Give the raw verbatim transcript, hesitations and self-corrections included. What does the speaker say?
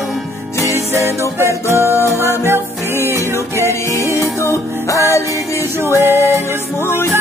Dizendo: perdoa meu filho querido, ali de joelhos muito.